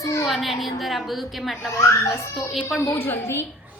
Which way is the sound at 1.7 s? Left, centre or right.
Left.